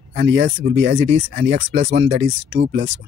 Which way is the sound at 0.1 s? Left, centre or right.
Right.